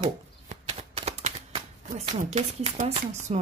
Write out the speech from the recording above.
Poisson, qu'est-ce qui se passe en ce moment?